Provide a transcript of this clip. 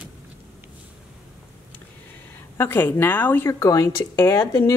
Okay, now you're going to add the new